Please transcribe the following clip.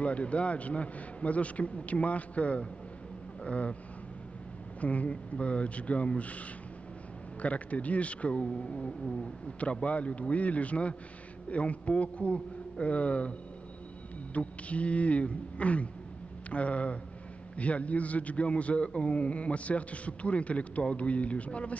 Singularidade, né? Mas acho que o que marca com, digamos, característica o trabalho do Willis, né, é um pouco do que realiza, digamos, uma certa estrutura intelectual do Willis. Paulo,